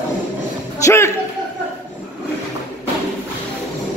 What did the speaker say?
Çık!